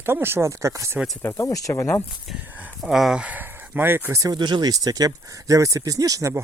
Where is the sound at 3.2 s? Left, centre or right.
Right.